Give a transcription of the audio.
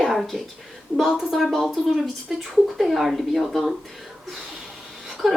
Erkek. Baltazar Baltazaroviç de çok değerli bir adam. Uf,